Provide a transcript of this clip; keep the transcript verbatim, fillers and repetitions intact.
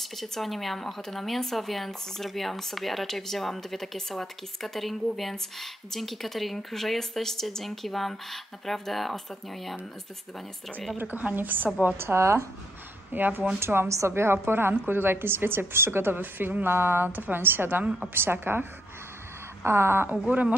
Wiecie co, nie miałam ochoty na mięso, więc zrobiłam sobie, a raczej wzięłam dwie takie sałatki z cateringu, więc dzięki catering, że jesteście, dzięki Wam naprawdę ostatnio jem zdecydowanie zdrowiej. Dzień dobry kochani, w sobotę. Ja włączyłam sobie o poranku tutaj jakiś, wiecie, przygodowy film na T V N siedem o psiakach. A u góry